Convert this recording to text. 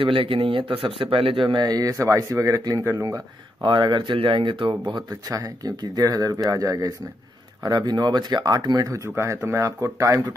है कि नहीं है। तो सबसे पहले जो मैं ये सब आईसी वगैरह क्लीन कर लूँगा और अगर चल जाएंगे तो बहुत अच्छा है, क्योंकि 1500 रुपये आ जाएगा इसमें। और अभी 9:08 हो चुका है, तो मैं आपको टाइम टू